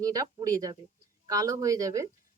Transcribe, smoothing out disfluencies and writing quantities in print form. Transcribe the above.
চিনিটা পুড়ে যাবে, কালো হয়ে যাবে।